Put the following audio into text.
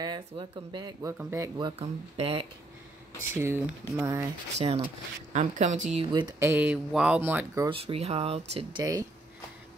Guys, welcome back, welcome back, welcome back to my channel. I'm coming to you with a Walmart grocery haul today.